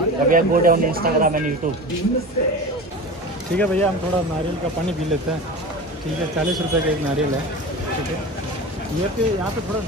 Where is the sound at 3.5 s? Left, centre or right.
Centre.